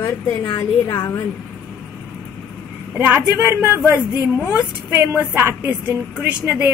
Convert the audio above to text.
Tenali Raman. Rajavarma was the most famous artist in Krishna.